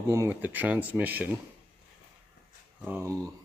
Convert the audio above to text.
Problem with the transmission.